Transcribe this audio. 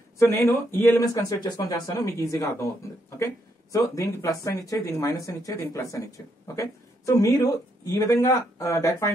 So నేను ఈ elements consider చేసుకొని చేస్తాను, మీకు ఈజీగా అర్థమవుతుంది. ఓకే, సో దీనికి ప్లస్ సైన్ ఇచ్చే, దీనికి మైనస్ సైన్ ఇచ్చే, దీనికి ప్లస్ సైన్ ఇచ్చే. ఓకే, సో మీరు ఈ విధంగా డెట్ ఫైండ్.